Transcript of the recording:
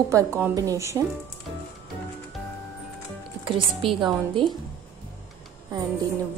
Super combination, క్రిస్పీగా ఉంది. And దీన్ని